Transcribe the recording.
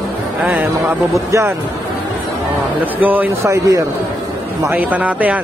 Ay, mga abubot dyan. Oh, let's go inside here. Makita natin yan.